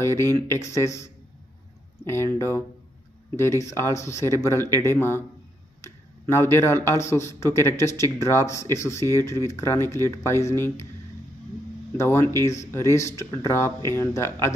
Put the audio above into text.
Urine excess, and there is also cerebral edema. Now there are also two characteristic drops associated with chronic lead poisoning. The one is wrist drop and the other